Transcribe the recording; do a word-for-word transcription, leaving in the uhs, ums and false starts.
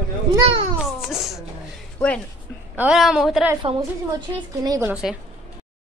No. Bueno, ahora vamos a mostrar el famosísimo Chase que nadie conoce.